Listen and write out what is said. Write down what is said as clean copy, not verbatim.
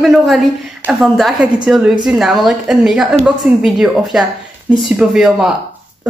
Ik ben Noralie en vandaag ga ik iets heel leuks doen, namelijk een mega unboxing video. Of ja, niet superveel, maar